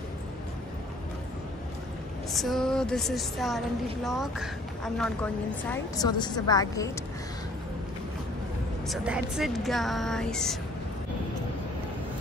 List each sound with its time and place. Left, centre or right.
2.3 s a woman's voice: centre
8.8 s a woman's voice: centre